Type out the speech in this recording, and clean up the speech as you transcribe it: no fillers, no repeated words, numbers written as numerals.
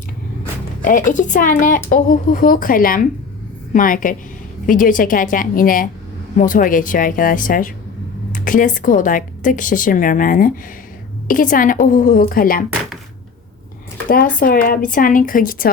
İki tane Ohuhuhu kalem marker. Video çekerken yine motor geçiyor arkadaşlar. Klasik oldu artık, şaşırmıyorum yani. İki tane Ohuhuhu kalem. Daha sonra bir tane Kagito.